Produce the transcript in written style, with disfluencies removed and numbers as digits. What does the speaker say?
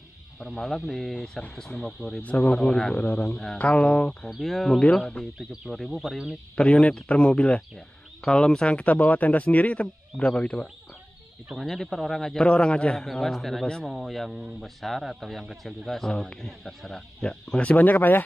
Per malam di 150.000 per orang. Per orang. Nah, kalau mobil di 70.000 per unit. Per unit per mobil ya. Ya. Kalau misalkan kita bawa tenda sendiri itu berapa itu, Pak? Hitungannya di per orang aja. Per orang aja. Bebas, tendanya bebas. Mau yang besar atau yang kecil juga sama aja, terserah. Ya, makasih banyak Pak ya.